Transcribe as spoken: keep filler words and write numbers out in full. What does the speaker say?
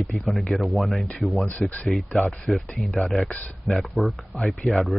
You're going to get a one nine two dot one six eight dot fifteen dot X network I P address.